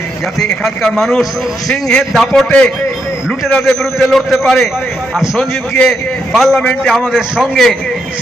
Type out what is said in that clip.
যাতে এখানকার মানুষ সিংহের দাপটে লুটেরাদের বিরুদ্ধে লড়তে পারে। আর সঞ্জীব গিয়ে পার্লামেন্টে আমাদের সঙ্গে।